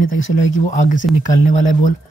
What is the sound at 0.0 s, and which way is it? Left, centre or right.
Speech, centre.